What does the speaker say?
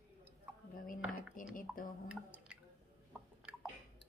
Gawin natin ito.